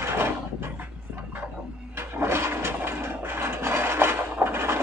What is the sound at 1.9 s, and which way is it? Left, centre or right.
Toilet flush, right.